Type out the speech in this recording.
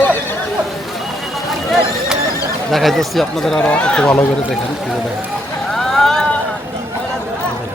দেখাইতেছি আপনাদের আরো একটু ভালো করে দেখেন, দেখেন।